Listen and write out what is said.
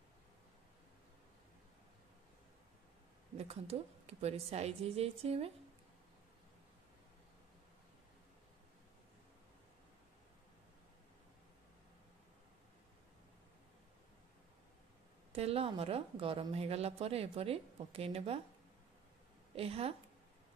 ଦେଖନ୍ତୁ କିପରି ସାଇଜ୍ ହେଇଯାଇଛି। ଏବେ ତେଲ ଆମର ଗରମ ହେଇଗଲା ପରେ ଏପରି ପକାଇ ନେବା। ଏହା।